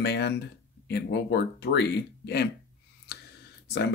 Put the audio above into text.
Command in World War III game. Designed